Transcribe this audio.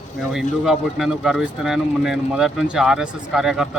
మేము హిందూగా పుట్టినందుకు గర్విస్తున్నాను. నేను మొదటి నుంచి ఆర్ఎస్ఎస్ కార్యకర్త.